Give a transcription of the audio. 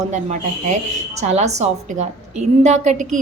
ఉందన్నమాట హెయిర్ చాలా సాఫ్ట్గా. ఇందాకటికి.